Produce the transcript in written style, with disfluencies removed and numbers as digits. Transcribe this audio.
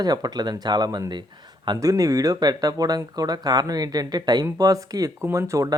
చెప్పట్లేదండి చాలామంది. అందుకని నీ వీడియో పెట్టకపోవడానికి కూడా కారణం ఏంటంటే టైంపాస్కి ఎక్కువ మంది చూడడానికి.